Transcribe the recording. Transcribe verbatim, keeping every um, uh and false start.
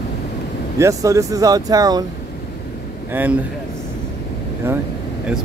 Yes, so this is our town, and Yes. you know, and it's